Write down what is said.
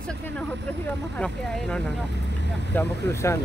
Eso que nosotros íbamos hacia él. No, no. Estamos cruzando.